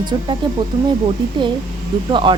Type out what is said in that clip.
এঁচোড়টাকে প্রথমে বটিতে দুটো।